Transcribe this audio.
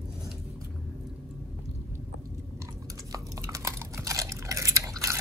(no speech)